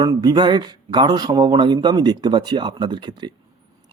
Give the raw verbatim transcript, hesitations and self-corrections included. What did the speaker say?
বিবাহের গাঢ় সম্ভাবনা কিন্তু আমি দেখতে পাচ্ছি আপনাদের ক্ষেত্রে।